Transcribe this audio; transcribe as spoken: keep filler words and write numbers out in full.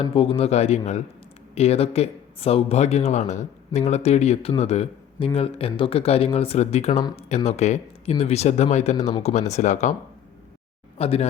പോകുന്ന കാര്യങ്ങൾ, ഏതൊക്കെ സൗഭാഗ്യങ്ങളാണ് നിങ്ങളെ തേടി എത്തുന്നത്, നിങ്ങൾ എന്തൊക്കെ കാര്യങ്ങൾ ശ്രദ്ധിക്കണം എന്നൊക്കെ ഇന്ന് വിശദമായി തന്നെ നമുക്ക് മനസ്സിലാക്കാം. അതിനായി.